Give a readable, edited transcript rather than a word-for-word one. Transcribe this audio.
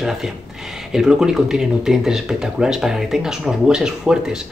Gracia. El brócoli contiene nutrientes espectaculares para que tengas unos huesos fuertes.